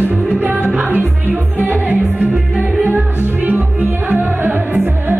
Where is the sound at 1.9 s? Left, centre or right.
Right.